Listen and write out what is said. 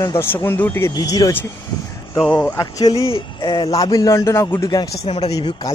ଦର୍ଶକ ବନ୍ଧୁ, ଟିକେ ବିଜିରେ ଅଛି। ତ actually love in London ଆଉ ଗୁଡୁ ଗ୍ୟାଙ୍ଗଷ୍ଟର ସିନେମାଟା ରିଭ୍ୟୁ।